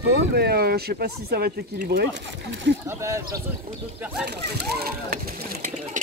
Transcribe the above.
Peu, mais je sais pas si ça va être équilibré. Ah bah, de toute façon, il faut d'autres personnes en fait.